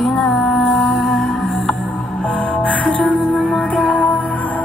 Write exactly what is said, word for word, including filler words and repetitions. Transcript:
흐르는 음악에.